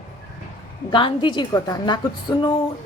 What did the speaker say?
গান্ধীজির কথা, নাকুৎসুনো।